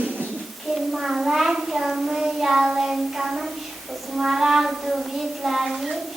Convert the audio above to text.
Під маленькими ялинками у смарагдовій траві.